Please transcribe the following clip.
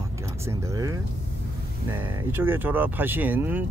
학교 학생들. 네, 이쪽에 졸업하신.